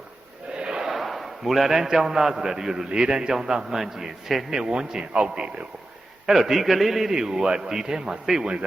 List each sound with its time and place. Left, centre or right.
0.5 s a sound: centre
0.9 s a man's voice: centre
6.2 s a man's voice: centre